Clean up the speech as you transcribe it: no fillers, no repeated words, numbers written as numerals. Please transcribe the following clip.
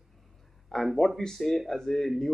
And what we say as a new